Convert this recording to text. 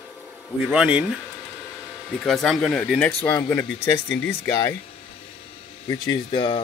We're running because the next one I'm gonna be testing this guy, which is the